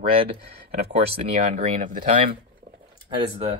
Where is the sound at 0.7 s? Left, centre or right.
Right.